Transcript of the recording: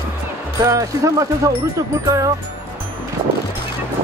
자, 시선 맞춰서 오른쪽 볼까요?